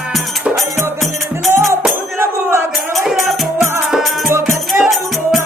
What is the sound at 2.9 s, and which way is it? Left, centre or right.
Music, centre.